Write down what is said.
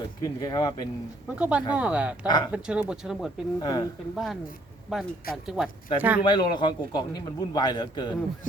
กิดขึ้นคล้ายๆว่าเป็น มันก็บ้านนอกอ่ะแต่เป็นชนบทชนบทเป็นบ้านต่างจังหวัด แต่พี่รู้ไหมโรงละครกกอกนี่มันวุ่นวายเหลือเกิน